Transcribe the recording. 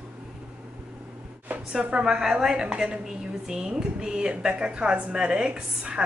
So for my highlight, I'm going to be using the Becca Cosmetics.